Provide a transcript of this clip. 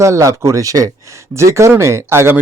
লাভ করেছে, যে কারণে আগামী।